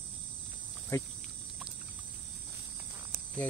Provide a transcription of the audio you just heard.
はい。いや。